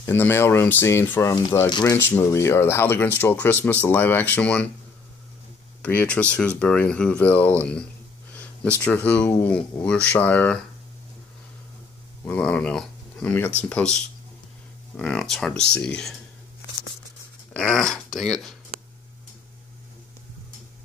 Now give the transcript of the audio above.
In the mailroom scene from the Grinch movie, or the How the Grinch Stole Christmas, the live-action one. Beatrice Whoosbury and Whoville, and Mr. Who, Wilshire. Well, I don't know. And we got some posts. I don't know, it's hard to see. Ah, dang it.